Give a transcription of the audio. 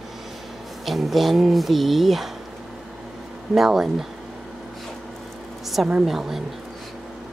And then the melon, summer melon.